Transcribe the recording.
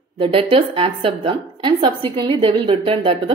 The debtors accept them and subsequently they will return that to the